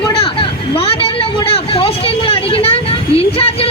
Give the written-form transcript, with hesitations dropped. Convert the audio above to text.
కూడా వార్డెన్లు కూడా పోస్టింగ్లు అడిగినా ఇన్ఛార్జీలు.